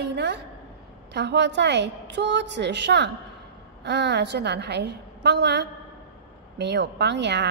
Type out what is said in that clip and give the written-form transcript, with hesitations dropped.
里呢？他画在桌子上。啊，这男孩棒吗？没有棒呀。